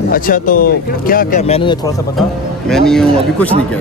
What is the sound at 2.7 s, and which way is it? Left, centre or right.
Speech, centre.